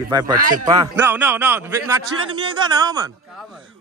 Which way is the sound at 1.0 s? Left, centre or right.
Centre.